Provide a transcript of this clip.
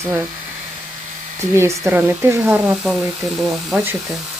З тієї сторони теж гарно полити, бо, бачите,